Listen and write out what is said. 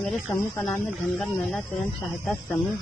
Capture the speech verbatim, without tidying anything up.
मेरे समूह का नाम है धनगर महिला स्वयं सहायता समूह।